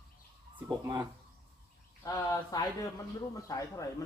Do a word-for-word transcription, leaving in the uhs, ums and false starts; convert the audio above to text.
สิบหกมา เอ่อสายเดิมมันไม่รู้มันสายเท่าไหร่มัน